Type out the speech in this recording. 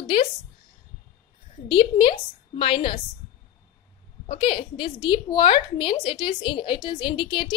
This deep means minus. Okay, this deep word means it is indicating.